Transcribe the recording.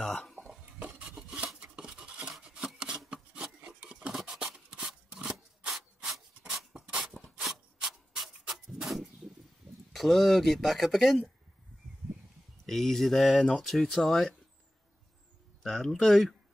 Plug it back up again. Easy there, not too tight. That'll do.